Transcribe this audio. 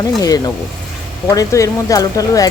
নেড়ে নেবো। পরে তো এর মধ্যে আলু টালু।